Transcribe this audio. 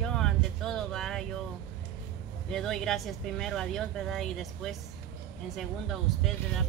Yo ante todo, va, yo le doy gracias primero a Dios, ¿verdad? Y después en segundo a usted, ¿verdad?